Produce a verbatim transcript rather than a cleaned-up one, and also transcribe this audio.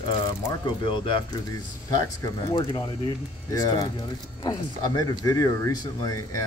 uh, Marco build after these packs come in. I'm working on it, dude. It's Yeah. coming together. I made a video recently and.